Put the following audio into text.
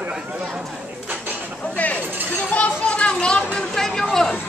Okay, to the walls fall down, Lord, we're gonna claim your word.